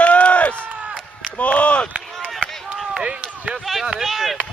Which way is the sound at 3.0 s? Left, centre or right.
Right.